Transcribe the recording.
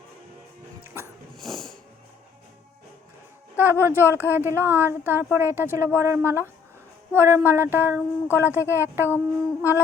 তারপর জল খাইয়ে দিল। আর তারপরে এটা ছিল বরের মালা। বরের মালাটার গলা থেকে একটা মালা।